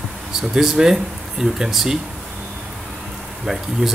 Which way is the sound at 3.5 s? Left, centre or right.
Centre.